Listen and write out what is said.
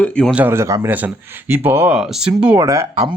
Yuvan Shankar Raja combination. இப்போது சிம்புவோட